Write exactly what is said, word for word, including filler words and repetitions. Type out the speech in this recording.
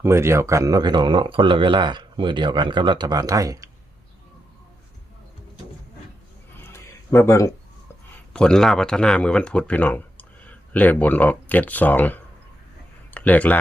มือเดียวกันเนาะพี่น้องเนาะคนละเวลามือเดียวกันกับรัฐบาลไทย เมื่อเบิ่ง ผลลาวพัฒนามือวันพุธพี่น้อง เลขบนออกเจ็ดสอง เลขล่าง